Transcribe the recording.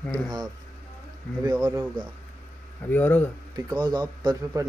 फिलहाल अभी और होगा। अभी और होगा। Because of.